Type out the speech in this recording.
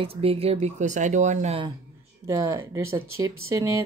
It's bigger because I don't wanna, there's a chips in it.